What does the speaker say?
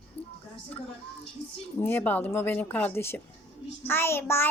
Niye bağlayayım? O benim kardeşim. Hayır.